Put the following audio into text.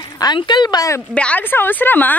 Uncle bags అవసరమా?